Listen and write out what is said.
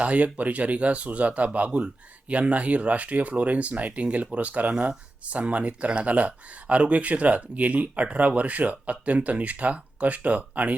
सहाय्यक परिचारिका सुजाता बागुल यांनाही राष्ट्रीय फ्लोरेन्स नायटिंगेल पुरस्कारानं सन्मानित करण्यात आलं. आरोग्य क्षेत्रात गेली 18 वर्ष अत्यंत निष्ठा, कष्ट आणि